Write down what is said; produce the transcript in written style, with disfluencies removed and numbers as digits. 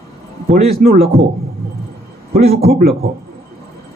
પોલીસનું લખો, પોલીસ ખૂબ લખો.